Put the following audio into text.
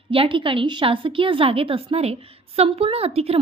या ठिकाणी शासकीय जागेत असणारे संपूर्ण अतिक्रमण.